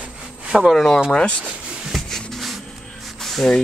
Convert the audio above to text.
How about an armrest? There you